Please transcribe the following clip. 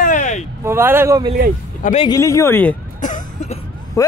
मुबारक हो, मिल गई। अबे गीली क्यों हो रही है?